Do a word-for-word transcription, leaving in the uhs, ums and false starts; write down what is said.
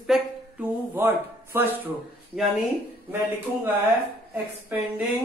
Respect to what? First row. यानी मैं लिखूंगा एक्सपेंडिंग।